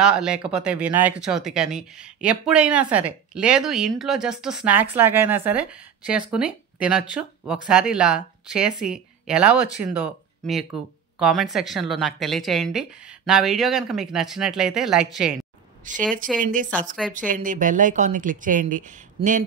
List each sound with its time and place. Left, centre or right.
0.0 s speech: centre
11.1 s speech: centre
15.8 s speech: right